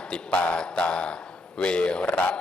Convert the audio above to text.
ติปาตา เวระ